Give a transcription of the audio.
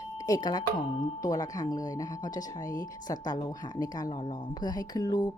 เอกลักษณ์ของตัวระฆังเลยนะคะเขาจะใช้สัตตโลหะในการหล่อหลอมเพื่อให้ขึ้นรูป